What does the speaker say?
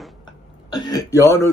Y'all know.